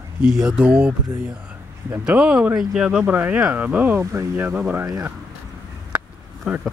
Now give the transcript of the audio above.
Я добрая. Добрая, добрая, добрая, добрая. Так вот.